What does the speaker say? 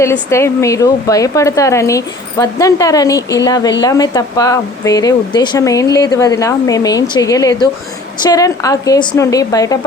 తెలిస్తే మీరు భయపడతారని వద్దంటారని ఇలా వెళ్ళామే తప్ప వేరే ఉద్దేశం ఏం లేదు వదిన, మేమేం చెయ్యలేదు. చరణ్ ఆ కేసు నుండి బయట.